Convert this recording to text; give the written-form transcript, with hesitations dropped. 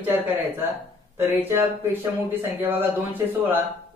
विचार करायचा तर याच्यापेक्षा मोठी संख्या बघा 216.